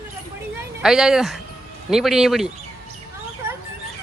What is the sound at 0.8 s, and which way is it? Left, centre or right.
Speech, centre.